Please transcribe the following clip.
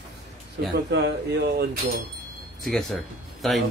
So Yan. Pagka i-on ko. Sige, sir. Try.